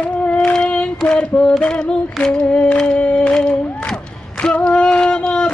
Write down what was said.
En cuerpo de mujer, como.